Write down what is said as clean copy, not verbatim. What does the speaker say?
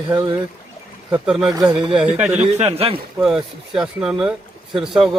ह्या वेळेस खतरनाक झालेली आहे. तरी नुकसान सांग. शासनानं शिरसाव.